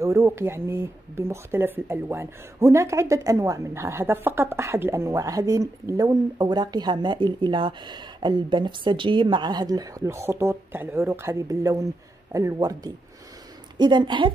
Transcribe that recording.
العروق يعني بمختلف الألوان. هناك عدة أنواع منها، هذا فقط أحد الأنواع. هذه لون أوراقها مائل إلى البنفسجي مع هذه الخطوط تاع العروق هذه باللون الوردي. إذا.